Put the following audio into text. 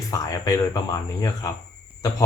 สายไปเลยประมาณนี้ครับ แต่พอ